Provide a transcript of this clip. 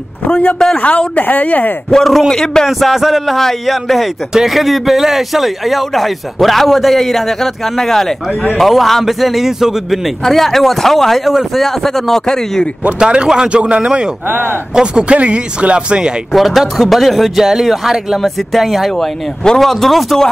Runya been xaa u dhexeeyahe? War run i been saasale lahaa iyaan dhehayta. Sheekadii beyle ee shalay ayaa u dhexaysa. War Cawad ayaa yidhahday qaladka annagaa leh oo waxaan bisleen idiin soo gudbinnay. Aryaa ciwad xow ahay ewel sayaa isaga noo kari yidhi. War taariikh waxaan joognaa nimanyow qofku keligii iskhilaafsan yahay. War dadku badi xujaaliyo xarig lama sitaan yahay wayne. War waa duruufta.